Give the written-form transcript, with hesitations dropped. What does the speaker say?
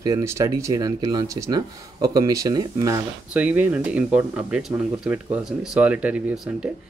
Study చేయడానికి launch చేసిన ఒక మిషనే మ్యావెన్. సో ఇవేనండి ఇంపార్టెంట్ అప్డేట్స్ మనం గుర్తుపెట్టుకోవాల్సింది. సాలిటరీ వేవ్స్ అంటే.